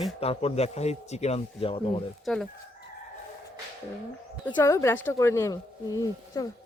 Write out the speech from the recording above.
তারপর দেখাই চিকেন আনতে যাওয়া তোমাদের। চলো তো চলো ব্রাশটা করে নিই আমি। চলো।